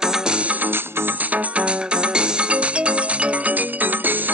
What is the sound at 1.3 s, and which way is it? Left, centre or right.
Music, right.